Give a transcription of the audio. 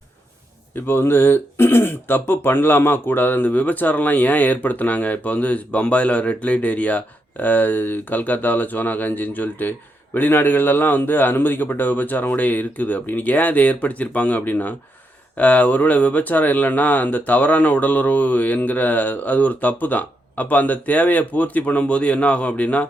இப்போ வந்து தப்பு பண்ணலாமா கூடாது? அந்த விபச்சாரம்லாம் ஏன் ஏற்படுத்துனாங்க? இப்போ வந்து பம்பாயில் red light area, கல்கத்தாவில் சோனாகஞ்சின்னு சொல்லிட்டு வெளிநாடுகள்லாம் வந்து அனுமதிக்கப்பட்ட விபச்சாரம் கூட இருக்குது அப்படின்னு ஏன் அதை ஏற்படுத்தியிருப்பாங்க அப்படின்னா, ஒருவேளை விபச்சாரம் இல்லைன்னா அந்த தவறான உடலுறவு என்கிற அது ஒரு தப்பு தான். அப்போ அந்த தேவையை பூர்த்தி பண்ணும்போது என்ன ஆகும் அப்படின்னா,